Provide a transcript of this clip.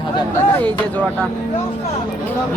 হাজার টাকা। এই যে জোড়াটা।